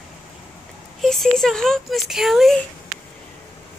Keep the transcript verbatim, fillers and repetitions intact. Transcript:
He sees a hawk, Miss Kelly.